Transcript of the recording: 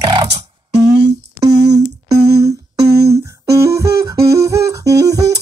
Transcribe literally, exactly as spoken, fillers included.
Mm, mm, mm, mm, mm, mm, mm.